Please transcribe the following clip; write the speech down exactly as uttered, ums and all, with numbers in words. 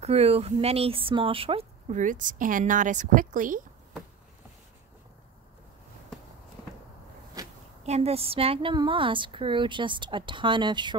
Grew many small short roots and not as quickly. And the sphagnum moss grew just a ton of short.